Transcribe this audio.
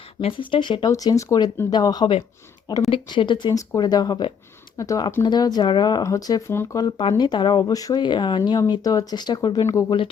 মেসেজটা সেটাও চেঞ্জ করে দেওয়া হবে, অটোমেটিক সেটা চেঞ্জ করে দেওয়া হবে। তো আপনারা যারা হচ্ছে ফোন কল পাননি তারা অবশ্যই নিয়মিত চেষ্টা করবেন গুগলে।